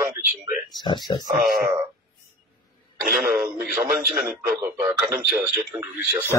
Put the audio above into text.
అనిపించింది. Sir sir sir నేను మీకు సంబంధించి నేను ఇప్పుడు ఒక condemn statement release చేస్తాను.